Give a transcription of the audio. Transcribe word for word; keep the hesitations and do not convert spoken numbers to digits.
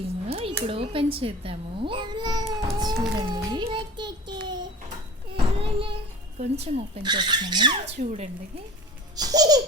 ఇప్పుడు ఓపెన్ చేద్దాము. చూడండి, కొంచెం ఓపెన్ చేస్తున్నాను, చూడండి.